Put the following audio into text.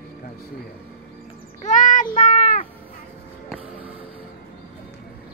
Can't see her. Grandma!